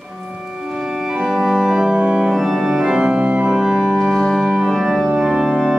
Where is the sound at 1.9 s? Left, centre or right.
Right.